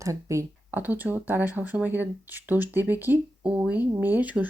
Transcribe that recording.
থাকবেই। অথচ তারা সবসময় সেটা দোষ দেবে কি ওই মেয়ের।